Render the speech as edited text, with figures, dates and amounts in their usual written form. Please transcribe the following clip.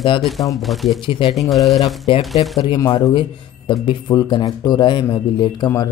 बता देता हूँ, बहुत ही अच्छी सेटिंग। और अगर आप टैप टैप करके मारोगे तब भी फुल कनेक्ट हो रहा है। मैं अभी लेट का मार रहा।